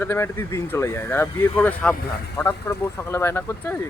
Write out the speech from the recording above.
মেটাতে দিন চলে যায়। যারা বিয়ে করবে সাবধান। হঠাৎ করে বউ সকালে বায়না করছে।